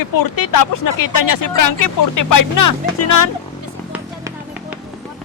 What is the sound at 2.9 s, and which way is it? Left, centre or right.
Speech, left.